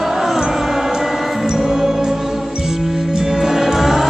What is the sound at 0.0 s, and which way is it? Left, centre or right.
Music, centre.